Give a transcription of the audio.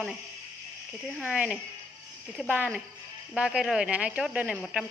Này, cái thứ hai này, cái thứ ba này, ba cây rời này ai chốt đơn này.